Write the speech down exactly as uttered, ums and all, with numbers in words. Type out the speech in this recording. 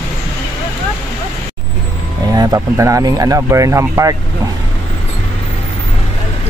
Ayan, papunta na kaming ano, Burnham Park.